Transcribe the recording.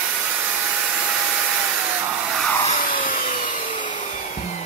(no speech)